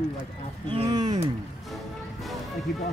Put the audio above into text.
Like after like he bought.